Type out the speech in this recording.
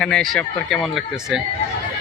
এখানে এসে আপনার কেমন লাগতেছে?